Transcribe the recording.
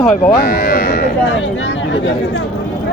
হয় বাবা?